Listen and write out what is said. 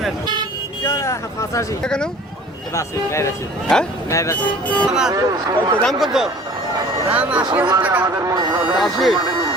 কেন? হ্যাঁ, কত দাম? কত? দাম 80,000 টাকা। 80।